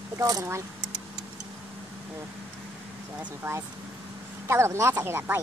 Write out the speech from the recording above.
The golden one. Ooh, see how this one flies. Got little gnats out here that bite.